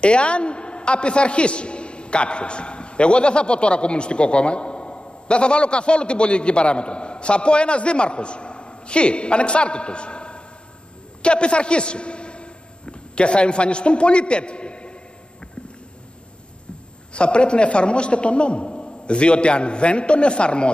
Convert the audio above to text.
Εάν απειθαρχήσει κάποιος, εγώ δεν θα πω τώρα Κομμουνιστικό Κόμμα, δεν θα βάλω καθόλου την πολιτική παράμετρο. Θα πω ένας δήμαρχος, χ, ανεξάρτητος, και απειθαρχήσει. Και θα εμφανιστούν πολλοί τέτοιοι. Θα πρέπει να εφαρμόσετε τον νόμο. Διότι αν δεν τον εφαρμόσετε,